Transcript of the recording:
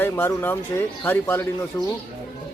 મારું નામ છે, ખારી પાલડીનો છું.